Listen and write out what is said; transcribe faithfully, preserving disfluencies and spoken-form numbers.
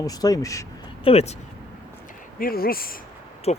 Ustaymış. Evet. Bir Rus topu.